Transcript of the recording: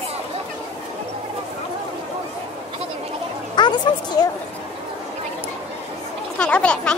Oh, this one's cute. I can't open it. My